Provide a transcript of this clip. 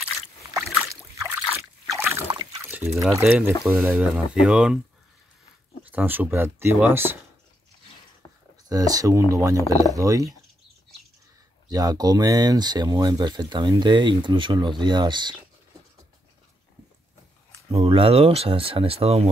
Se hidraten después de la hibernación. Están súper activas. Este es el segundo baño que les doy. Ya comen, se mueven perfectamente, incluso en los días nublados se han estado